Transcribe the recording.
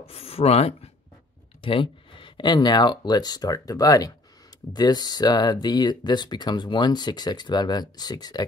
Front, okay? And now let's start dividing. This becomes 1, 6x divided by 6x.